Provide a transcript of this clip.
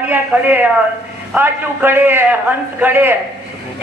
खड़े हैं, आशु खड़े हैं, हंस खड़े हैं।